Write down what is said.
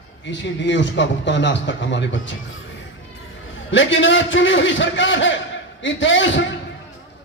इसीलिए उसका भुगतान आज तक हमारे बच्चे कर रहे हैं। लेकिन आज चुनी हुई सरकार है, ये देश।